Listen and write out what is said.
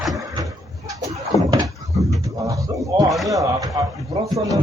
알았어? 어, 아니야. 물었었는데.